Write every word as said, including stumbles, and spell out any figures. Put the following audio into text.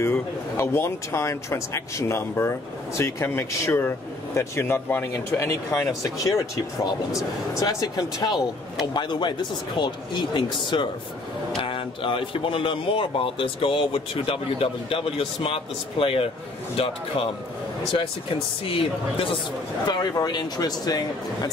A one-time transaction number, so you can make sure that you're not running into any kind of security problems. So as you can tell, oh, by the way, this is called E-Ink Surf. And uh, if you want to learn more about this, go over to w w w dot smart displayer dot com. So as you can see, this is very, very interesting. And